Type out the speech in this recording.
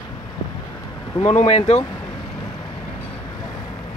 Un monumento.